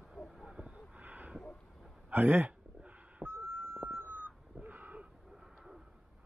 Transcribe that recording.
Hadi.